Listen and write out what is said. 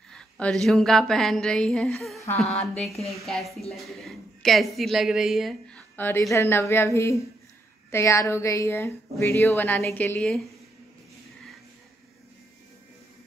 और झुमका पहन रही है। हाँ, देख रहे कैसी लग रही है, कैसी लग रही है। और इधर नव्या भी तैयार हो गई है वीडियो बनाने के लिए।